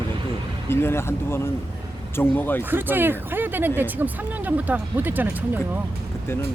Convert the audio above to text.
그래도 1년에 한두 번은 정모가 있을 거 그렇지 아니에요. 해야 되는데 예. 지금 3년 전부터 못했잖아요 전혀요. 그때는.